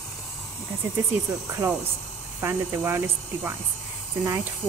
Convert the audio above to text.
You can see this is close. Find the wireless device. The night.